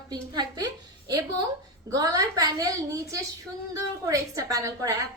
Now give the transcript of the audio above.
Print থাকবে এবং গলার প্যানেল নিচে সুন্দর করে এক্সট্রা প্যানেল করা।